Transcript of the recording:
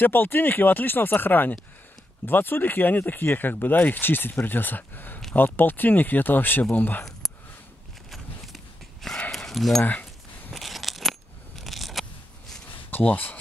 Все полтинники в отличном сохране. Два цулики, они такие, как бы, да, их чистить придется. А вот полтинники, это вообще бомба. Да. Класс.